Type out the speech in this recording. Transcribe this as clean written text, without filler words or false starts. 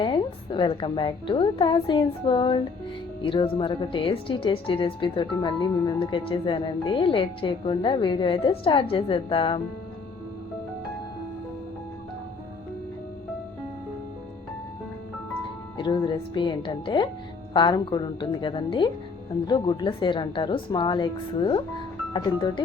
Friends, welcome back to Tahseen's world. ఈరోజు మరొక tasty tasty recipe తోటి మళ్ళీ మీ ముందుకు వచ్చేసానండి. లేట్ చేయకుండా వీడియో అయితే స్టార్ట్ చేసేద్దాం. ఈరోజు రెసిపీ ఏంటంటే ఫారం కోడి ఉంటుంది కదండి, అందులో గుడ్ల సేర అంటారు, స్మాల్ ఎగ్స్. వాటితోటి.